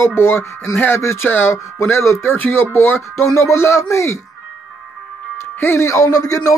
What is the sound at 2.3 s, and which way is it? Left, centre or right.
Speech, left.